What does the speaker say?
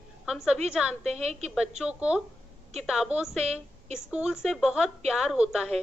हम सभी जानते हैं कि बच्चों को किताबों से, स्कूल से बहुत प्यार होता है।